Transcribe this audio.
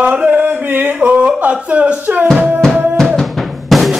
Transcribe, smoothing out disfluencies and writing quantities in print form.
れみをあつし。